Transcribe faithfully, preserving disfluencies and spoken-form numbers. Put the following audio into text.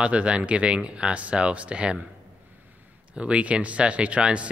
Rather than giving ourselves to him. We can certainly try and